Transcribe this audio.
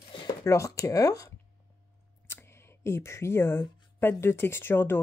Leur cœur. Et puis, pâte de texture dorée.